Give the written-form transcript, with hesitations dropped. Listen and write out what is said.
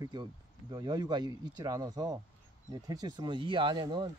그렇게 뭐 여유가 있질 않아서 이제 될 수 있으면 이 안에는.